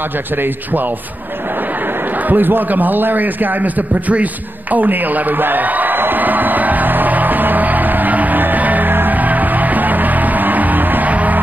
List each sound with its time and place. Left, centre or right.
2.2 s a man's voice: right
4.7 s music: right